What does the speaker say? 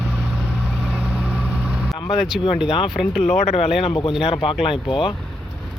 50 HP வண்டி தான். Front loader வேலையை நம்ம கொஞ்சம் நேரம் பார்க்கலாம் இப்போது.